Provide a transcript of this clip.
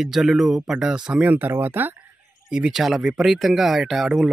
జల్లులు పడ్డ సమయం తర్వాత ఇవి చాలా విపరీతంగా ఇట అడవుల్లో.